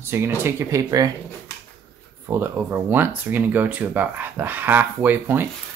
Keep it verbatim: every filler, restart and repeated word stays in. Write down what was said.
So you're gonna take your paper, fold it over once. We're gonna go to about the halfway point.